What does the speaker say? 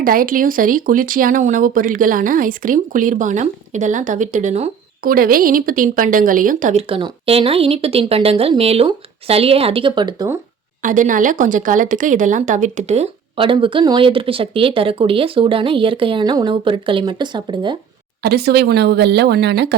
டயட்லேயும் சரி, குளிர்ச்சியான உணவுப் பொருட்களான ஐஸ்கிரீம், குளிர்பானம் இதெல்லாம் தவிர்த்துடணும். கூடவே இனிப்பு தின்பண்டங்களையும் தவிர்க்கணும். ஏன்னா இனிப்பு தின்பண்டங்கள் மேலும் சளியை அதிகப்படுத்தும். அதனால கொஞ்ச காலத்துக்கு இதெல்லாம் தவிர்த்துட்டு உடம்புக்கு நோய் எதிர்ப்பு சக்தியை தரக்கூடிய சூடான இயற்கையான உணவுப் பொருட்களை மட்டும் சாப்பிடுங்க. அறுசுவை உணவுகளில் ஒன்றான.